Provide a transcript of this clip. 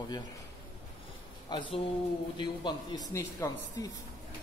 Also die U-Bahn ist nicht ganz tief.